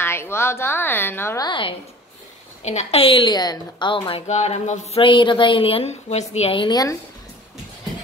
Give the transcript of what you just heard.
Well done. All right. And an alien. Oh my God, I'm afraid of alien. Where's the alien?